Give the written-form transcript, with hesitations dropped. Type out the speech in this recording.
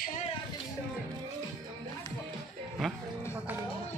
Hah?